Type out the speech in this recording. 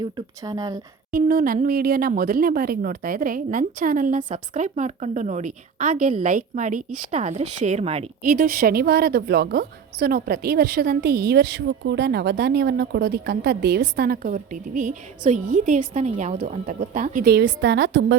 YouTube channel. ಇನ್ನು ನನ್ನ ವಿಡಿಯೋನ ಮೊದಲನೇ ಬಾರಿಗೆ ನೋಡ್ತಾ ಇದ್ದರೆ ನನ್ನ ಚಾನಲ್ನ ಸಬ್ಸ್ಕ್ರೈಬ್ ಮಾಡಿಕೊಂಡು ನೋಡಿ, ಹಾಗೆ ಲೈಕ್ ಮಾಡಿ, ಇಷ್ಟ ಆದರೆ ಶೇರ್ ಮಾಡಿ. ಇದು ಶನಿವಾರದ ವ್ಲಾಗು. ಸೊ ನಾವು ಪ್ರತಿ ವರ್ಷದಂತೆ ಈ ವರ್ಷವೂ ಕೂಡ ನವಧಾನ್ಯವನ್ನು ಕೊಡೋದಿಕ್ಕಂತ ದೇವಸ್ಥಾನಕ್ಕೆ ಹೊರಟಿದ್ದೀವಿ. ಸೊ ಈ ದೇವಸ್ಥಾನ ಯಾವುದು ಅಂತ ಗೊತ್ತಾ? ಈ ದೇವಸ್ಥಾನ ತುಂಬ